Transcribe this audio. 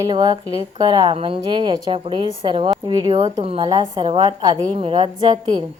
वर क्लिक करा, म्हणजे याच्यापुढील सर्व व्हिडिओ तुम्हाला सर्वात आधी मिळत जातील.